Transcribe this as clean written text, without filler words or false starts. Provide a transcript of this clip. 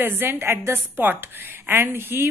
Present at the spot and he